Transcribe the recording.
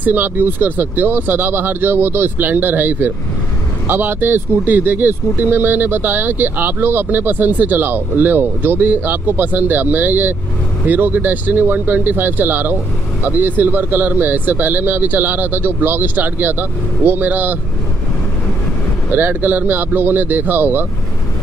SIM आप use कर सकते हो। सदाबहार जो है वो तो स्प्लेंडर है ही। फिर अब आते हैं स्कूटी। देखिए स्कूटी में मैंने बताया कि आप लोग अपने पसंद से चलाओ ले, जो भी आपको पसंद है। अब मैं ये हीरो की डेस्टिनी 125 चला रहा हूँ, अभी ये सिल्वर कलर में है। इससे पहले मैं अभी चला रहा था, जो ब्लॉग स्टार्ट किया था वो मेरा रेड कलर में आप लोगों ने देखा होगा।